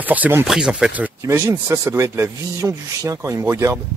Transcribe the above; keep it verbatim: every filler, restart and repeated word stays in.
Forcément de prise en fait. T'imagines, ça, ça doit être la vision du chien quand il me regarde.